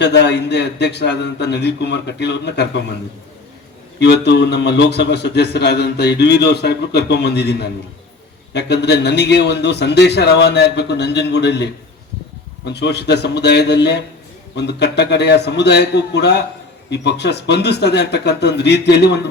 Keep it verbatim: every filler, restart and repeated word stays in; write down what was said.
ಪಕ್ಷದ ಹಿಂದೆ ಅಧ್ಯಕ್ಷರಾದಂಥ ನಳಿನ್ ಕುಮಾರ್ ಕಟೀಲ್ ಅವ್ರನ್ನ ಕರ್ಕೊಂಡ್ ಬಂದಿದ್ದೀನಿ. ಇವತ್ತು ನಮ್ಮ ಲೋಕಸಭಾ ಸದಸ್ಯರಾದಂಥ ಯಡಿಯೂರಪ್ಪ ಸಾಹೇಬ್ರು ಕರ್ಕೊಂಡ್ ಬಂದಿದ್ದೀನಿ ನಾನು. ಯಾಕಂದ್ರೆ ನನಗೆ ಒಂದು ಸಂದೇಶ ರವಾನೆ ಆಗ್ಬೇಕು. ನಂಜನಗೂಡಲ್ಲಿ ಒಂದು ಶೋಷಿತ ಸಮುದಾಯದಲ್ಲೇ ಒಂದು ಕಟ್ಟಕಡೆಯ ಸಮುದಾಯಕ್ಕೂ ಕೂಡ ಈ ಪಕ್ಷ ಸ್ಪಂದಿಸ್ತದೆ ಅಂತಕ್ಕಂಥ ಒಂದು ರೀತಿಯಲ್ಲಿ ಒಂದು.